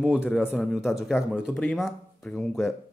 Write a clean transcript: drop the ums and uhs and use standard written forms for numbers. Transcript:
Molto in relazione al minutaggio che ha, come ho detto prima, perché comunque